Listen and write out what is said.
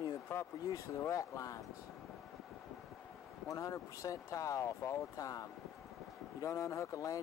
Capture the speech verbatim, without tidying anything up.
You the proper use of the ratlines. one hundred percent tie off all the time. You don't unhook a lanyard.